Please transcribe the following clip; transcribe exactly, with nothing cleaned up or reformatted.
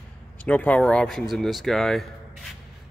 There's no power options in this guy.